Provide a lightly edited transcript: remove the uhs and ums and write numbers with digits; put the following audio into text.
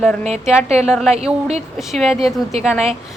टेलरने त्या टेलरला एवढी शिव्या देत होती का नाही.